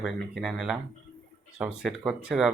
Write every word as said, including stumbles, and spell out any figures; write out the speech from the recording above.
কিনে নিলাম। সব সেট করছে দাদা।